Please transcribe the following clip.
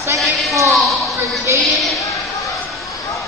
Second call for Jaden.